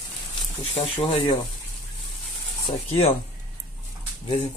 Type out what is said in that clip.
Os cachorros aí, ó. Isso aqui, ó. De vez em